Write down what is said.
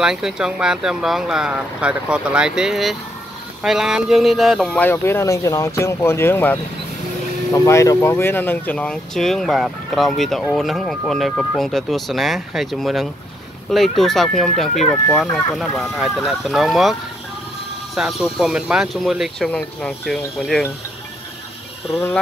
ឡាញ់ឃើញចង់បានតែម្ដងបាទខ្លាចតែខុសតម្លៃទេហើយឡានយើងនេះដែរតម្លៃរបស់វានៅនឹងចំណងជើងបងប្អូនយើងបាទតម្លៃរបស់វានៅនឹងចំណងជើងបាទក្រោមវីដេអូហ្នឹងបងប្អូនដែលកំពុងតែទស្សនាហើយជាមួយនឹងលេខទូរស័ព្ទខ្ញុំទាំងពីរប្រព័ន្ធបងប្អូនណាបាទអាចទំនាក់ទំនងមកសាកសួរព័ត៌មានបានជាមួយលេខខ្ញុំនឹងចំណងជើងបងប្អូនយើង។ រុន។